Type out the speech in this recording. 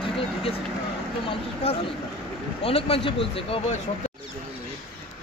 থাকলে ঠিক আছে, তো মানুষের কাজ নেই। অনেক মানুষ বলছে।